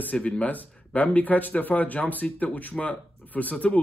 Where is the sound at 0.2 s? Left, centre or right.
Left.